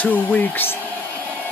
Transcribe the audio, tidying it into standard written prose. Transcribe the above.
2 weeks.